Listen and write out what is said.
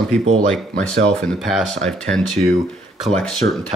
People like myself in the past, I've tend to collect certain types.